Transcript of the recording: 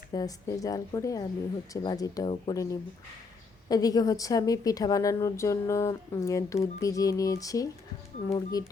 আস্তে আস্তে জাল করে আমি হচ্ছে বাজিটাও করে নেব। এদিকে হচ্ছে আমি পিঠা বানানোর জন্য দুধ ভিজিয়ে নিয়েছি। মুরগিটা।